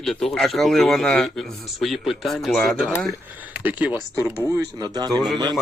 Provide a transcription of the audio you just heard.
Для того, щоб А коли вона ви могли свої питання складена, задати, які вас турбують на даний момент. Тоже.